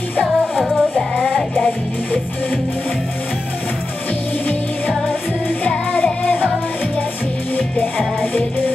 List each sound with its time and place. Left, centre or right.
0.4 s music: centre
7.5 s music: left